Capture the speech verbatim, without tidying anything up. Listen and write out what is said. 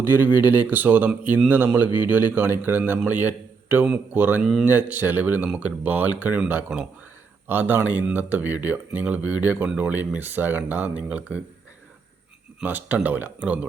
പുതിയൊരു വീഡിയോയിലേക്ക് സ്വാഗതം. ഇന്ന് നമ്മൾ വീഡിയോയിൽ കാണിക്കുന്നത് നമ്മൾ ഏറ്റവും കുറഞ്ഞ ചിലവിൽ നമുക്കൊരു ബാൽക്കണി ഉണ്ടാക്കണോ, അതാണ് ഇന്നത്തെ വീഡിയോ. നിങ്ങൾ വീഡിയോ കൊണ്ടോളി, മിസ്സാകണ്ട, നിങ്ങൾക്ക് നഷ്ടം ഉണ്ടാവില്ല. നിങ്ങൾ വന്നോളി.